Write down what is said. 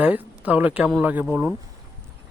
তাহলে কেমন লাগে বলুন?